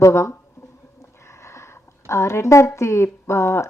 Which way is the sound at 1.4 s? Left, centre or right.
Left.